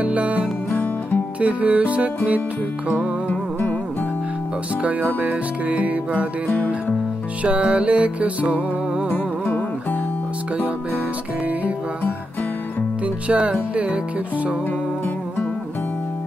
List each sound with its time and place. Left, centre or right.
0.0 s music: right
3.3 s music: left
4.8 s music: right
7.4 s music: right
9.1 s music: left
13.0 s music: right